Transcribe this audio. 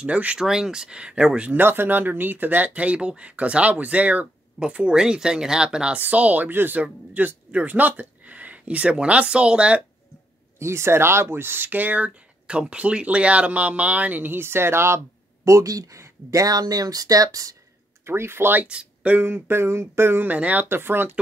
No strings. There was nothing underneath of that table because I was there before anything had happened. I saw it was just there was nothing. He said, when I saw that, he said, I was scared completely out of my mind. And he said, I boogied down them steps, 3 flights, boom, boom, boom, and out the front door.